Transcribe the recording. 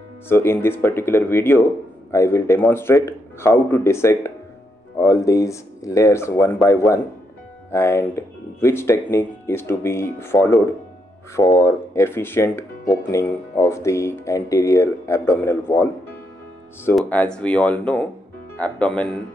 So in this particular video, I will demonstrate how to dissect all these layers one by one and which technique is to be followed for efficient opening of the anterior abdominal wall. So as we all know, abdomen